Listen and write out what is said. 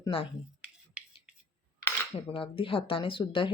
नाही. हे बघा, अगदी हाताने सुद्धा.